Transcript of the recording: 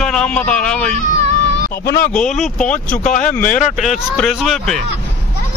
का नाम बता रहा है भाई। अपना गोलू पहुंच चुका है मेरठ एक्सप्रेसवे पे।